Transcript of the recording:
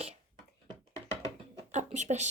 65.